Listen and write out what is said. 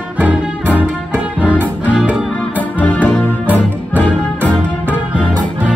(no speech)